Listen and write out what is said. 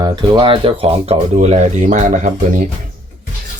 ถือว่าเจ้าของเก่าดูแลดีมากนะครับตัวนี้